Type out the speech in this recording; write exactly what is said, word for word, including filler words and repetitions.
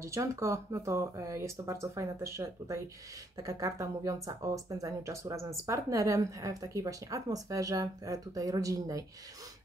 Dzieciątko, no to jest to bardzo fajna też tutaj taka karta mówiąca o spędzaniu czasu razem z partnerem w takiej właśnie atmosferze tutaj rodzinnej.